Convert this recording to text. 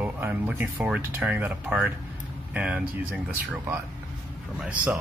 I'm looking forward to tearing that apart and using this robot for myself.